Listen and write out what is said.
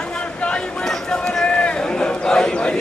ഞങ്ങൾക്കായി മരിച്ചവരെ.